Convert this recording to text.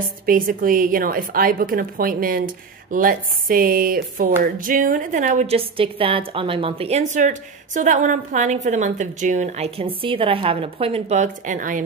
Basically, you know, if I book an appointment, let's say for June, then I would just stick that on my monthly insert so that when I'm planning for the month of June, I can see that I have an appointment booked and I am